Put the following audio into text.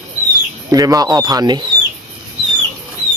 เรียกว่าอ้อพันธุ์นี้